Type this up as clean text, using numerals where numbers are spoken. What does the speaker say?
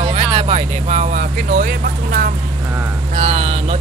S27 để vào kết nối Bắc Trung Nam. Nói.